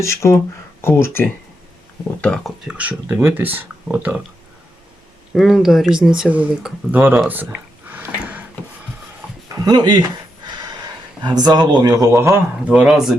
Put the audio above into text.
Яєчко курки. Отак от, якщо дивитись, отак. Ну да, різниця велика. В два рази. Ну і взагалом його вага в два рази.